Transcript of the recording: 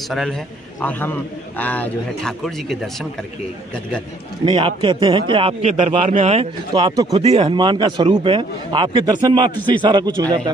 सरल है और हम जो है ठाकुर जी के दर्शन करके गदगद हैं। नहीं, आप कहते हैं कि आपके दरबार में आए तो आप तो खुद ही हनुमान का स्वरूप है, आपके दर्शन मात्र से ही सारा कुछ हो जाता है।